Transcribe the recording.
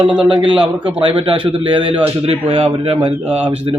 ഉണ്ടെന്നുണ്ടെങ്കിൽ അവർക്ക് പ്രൈവറ്റ് ആശുപത്രിയിൽ ഏതെങ്കിലും ആശുപത്രിയിൽ പോയാൽ അവരുടെ മരുന്ന് ആവശ്യത്തിന്.